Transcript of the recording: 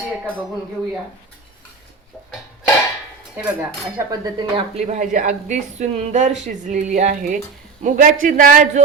का बघून घेऊया. हे बघा, अशा पद्धतीने आपली भाजी अगदी सुंदर शिजलेली आहे. मुगाची डाळ जो.